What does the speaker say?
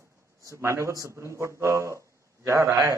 ମାନ୍ୟବର ସୁପ୍ରିମକୋର୍ଟଙ୍କ ଯାହା ରାୟ।